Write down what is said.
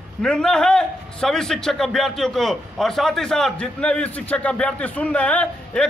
निर्णय है सभी शिक्षक अभ्यर्थियों को। और साथ ही साथ जितने भी शिक्षक अभ्यर्थी सुन रहे हैं, एक